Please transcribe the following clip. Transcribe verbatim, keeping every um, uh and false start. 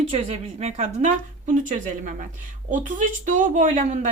Çözebilmek adına bunu çözelim hemen. otuz üç doğu boylamında.